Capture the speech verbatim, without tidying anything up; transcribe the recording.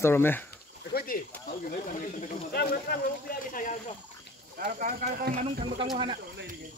ꯇꯧꯔꯝꯃꯦ꯫ ꯃꯅꯨꯡ ꯊꯪꯕ ꯀꯥꯡꯕꯨ ꯍꯥꯟꯅ꯫